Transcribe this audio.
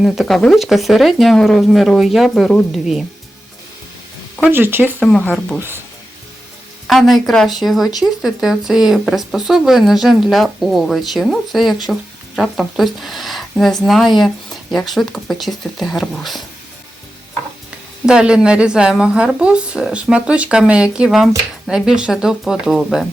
Не така величка, середнього розміру, я беру дві. Отже, чистимо гарбуз. А найкраще його чистити оцією приспособою, ножем для овочів. Ну, це якщо раптом хтось не знає, як швидко почистити гарбуз. Далі нарізаємо гарбуз шматочками, які вам найбільше до вподоби.